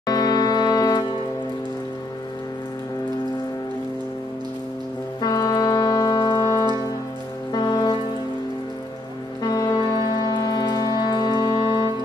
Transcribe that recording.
(no speech)